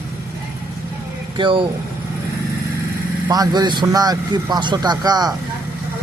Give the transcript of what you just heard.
কেউ 5 ভরি সোনা কি 500 টাকা।